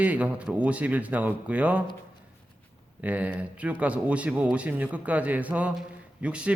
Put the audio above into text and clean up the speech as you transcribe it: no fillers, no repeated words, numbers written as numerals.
이런 상태로 50일 지나고 있고요. 예, 쭉 가서 55, 56 끝까지 해서 60.